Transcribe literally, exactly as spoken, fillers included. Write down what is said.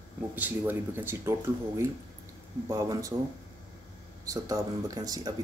वो पिछली वाली वैकेंसी टोटल हो गई बावन सौ सत्तावन वैकेंसी अभी।